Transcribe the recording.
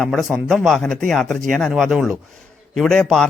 നമ്മുടെ സ്വന്തം വാഹനത്തിൽ യാത്ര ചെയ്യാൻ അനുവാദമുള്ളൂ. ഇവിടെ.